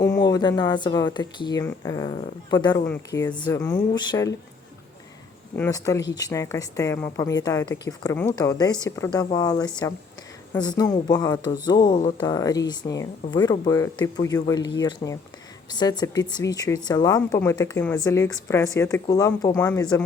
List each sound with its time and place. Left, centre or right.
0.0 s speech: centre
5.5 s speech: centre